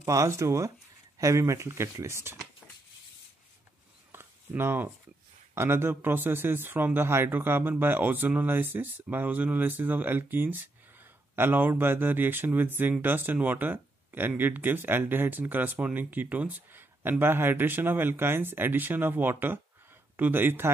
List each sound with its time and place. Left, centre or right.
0.0 s speech: right
4.1 s a sound: right
5.5 s speech: right